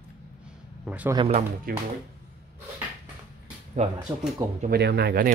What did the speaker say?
Mã số 25 1,5 triệu. Rồi mã số cuối cùng trong video hôm nay gửi anh em.